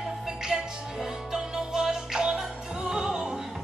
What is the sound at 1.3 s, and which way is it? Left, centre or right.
Music, centre.